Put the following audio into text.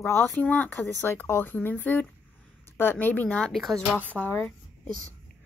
Raw if you want, because it's like all human food. But maybe not, because raw flour is.